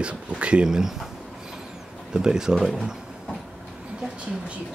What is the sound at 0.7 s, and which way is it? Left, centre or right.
Speech, centre.